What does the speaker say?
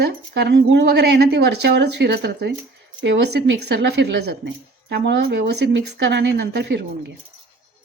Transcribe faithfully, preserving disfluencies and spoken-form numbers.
कारण गूळ वगैरे आहे ना, ते वरच्यावरच फिरत राहतोय, व्यवस्थित मिक्सरला फिरलं जात नाही. त्यामुळं व्यवस्थित मिक्स करा आणि नंतर फिरवून घ्या.